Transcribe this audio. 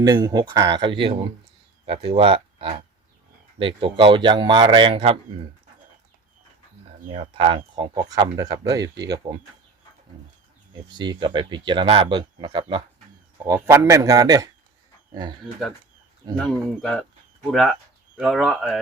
165ครับพี่ครับผม ก็ถือว่า เลขตัวเก่ายังมาแรงครับ แนวทางของพ่อค่ำนะครับเด้อ FC ครับผม FC ก็ไปพิจารณาเบิ่งนะครับเนาะเพราะว่าฟันแม่นขนาดนี้ นี่ก็ นั่งก็พูดละเลาะๆ